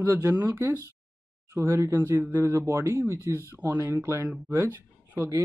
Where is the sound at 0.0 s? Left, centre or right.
Right.